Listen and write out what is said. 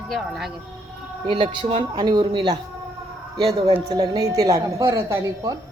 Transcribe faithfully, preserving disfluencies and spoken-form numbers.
घ्यावं लागेल. हे लक्ष्मण आणि उर्मिला या दोघांचं लग्न इथे लागलं. भरत आणि कोण?